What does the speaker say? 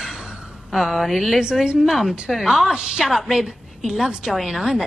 Oh, and he lives with his mum too. Oh, shut up, Reb. He loves Joey and I, and